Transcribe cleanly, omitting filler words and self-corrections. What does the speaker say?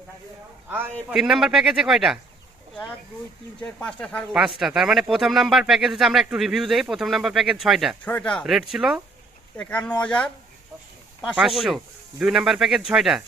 3 number প্যাকেজে কয়টা? 1, 2, 3, 4, 5টা ষাঁড় গরু। পাঁচটা। তার মানে প্রথম নাম্বার প্যাকেজ হচ্ছে, আমরা একটু রিভিউ দেই, প্রথম নাম্বার প্যাকেজ ছয়টা। ছয়টা। রেট ছিল 51,500। 500। 2 নাম্বার প্যাকেজ ছয়টা।